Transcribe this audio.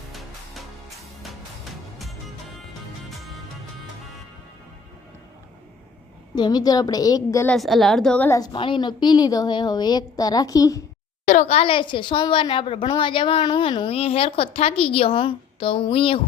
જો મિત્રો, આપણે એક ગ્લાસ એટલે અડધો ગ્લાસ પાણીનો પી લીધો છે, હવે એક તો રાખી. મિત્રો, કાલે છે સોમવારને આપણે ભણવા જવાનું છે ને હું અહીંયા હેરખો થાકી ગયો હું, તો હું અહીંયા.